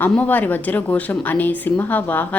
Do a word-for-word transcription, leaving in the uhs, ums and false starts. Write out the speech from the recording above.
అమ్మవారి వజ్రఘోషం అనే సింహ వాహన.